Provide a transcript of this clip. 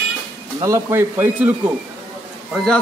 40 పైచులకు ప్రజా.